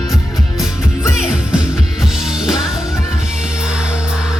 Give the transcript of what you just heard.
Ви!